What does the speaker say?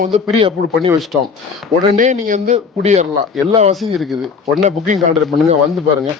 வந்து pre approve பண்ணி வச்சிட்டோம். உடனே நீங்கள் வந்து குடியேறலாம். எல்லா வசதியும் இருக்குது. உடனே புக்கிங் கான்டாக்ட் பண்ணுங்க, வந்து பாருங்க.